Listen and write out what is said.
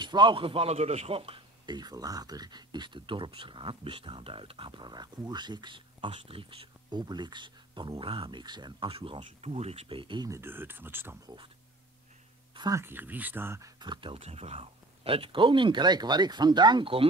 Flauwgevallen door de schok. Even later is de dorpsraad, bestaande uit Abraracourcix, Asterix, Obelix, Panoramix en Assurancetourix bijeen in de hut van het stamhoofd. Fakir Wista vertelt zijn verhaal. Het koninkrijk waar ik vandaan kom.